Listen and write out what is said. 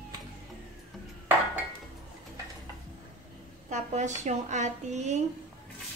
Tapos yung ating